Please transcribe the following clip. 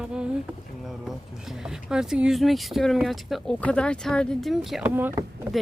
Artık yüzmek istiyorum gerçekten. O kadar terledim ki ama.